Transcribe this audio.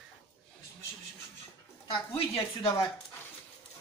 Так, выйди отсюда.